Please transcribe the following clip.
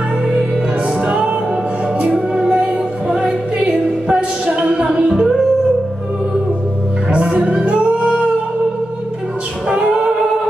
Like a stone, you make quite the impression. I'm losing all control.